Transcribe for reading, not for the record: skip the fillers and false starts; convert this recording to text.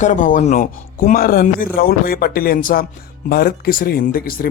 नमस्कार भावांनो, कुमार रणवीर राहुल भाई पाटील यांचा भारत केसरी हिंद केसरी.